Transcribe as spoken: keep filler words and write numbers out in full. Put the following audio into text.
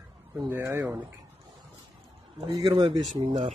Hyundai Ioniq. Yigirma besh ming narx.